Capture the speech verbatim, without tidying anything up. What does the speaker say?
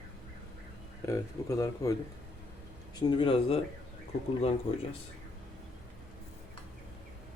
Evet, bu kadar koyduk. Şimdi biraz da kokuludan koyacağız.